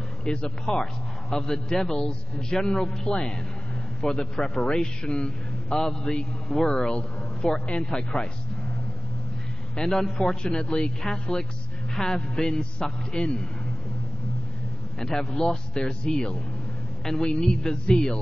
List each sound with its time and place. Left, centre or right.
0.2 s a man's voice: left
5.8 s a man's voice: centre
9.8 s a man's voice: centre
10.4 s a man's voice: left
15.0 s a man's voice: centre
17.0 s a man's voice: centre